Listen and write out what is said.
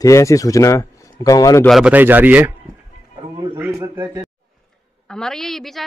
थे, ऐसी सूचना गांव वालों द्वारा बताई जा रही है। हमारा यही विचार।